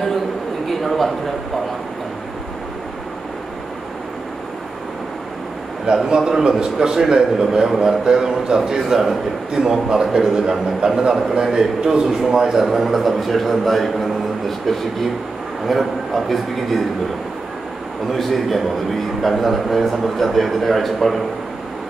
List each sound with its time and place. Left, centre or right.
0.7 s a sound: centre
6.0 s a man's voice: centre
15.6 s a man's voice: centre
18.1 s a man's voice: centre